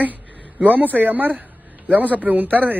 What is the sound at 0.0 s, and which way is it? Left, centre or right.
A man's voice, right.